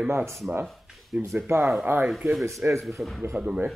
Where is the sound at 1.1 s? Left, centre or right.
Centre.